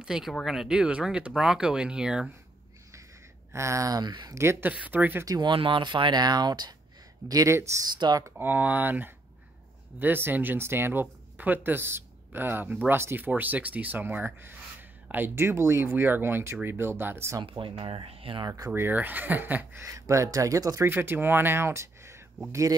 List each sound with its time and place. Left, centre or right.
0.0 s speech: centre
3.5 s speech: right
4.0 s speech: right
4.4 s speech: right
4.7 s speech: right
5.2 s speech: right
7.2 s speech: right
7.8 s speech: right
8.4 s speech: right
18.8 s speech: right
19.8 s speech: right
20.8 s speech: right